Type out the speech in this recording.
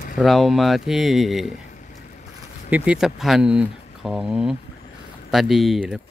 เรามาที่ พิพิธภัณฑ์ของ ตาดีหรือ